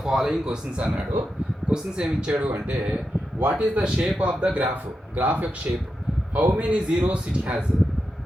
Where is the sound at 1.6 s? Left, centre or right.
Centre.